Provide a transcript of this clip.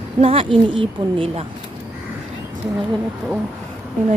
Na iniipon nila. So ngayon ito, oh. Tingnan.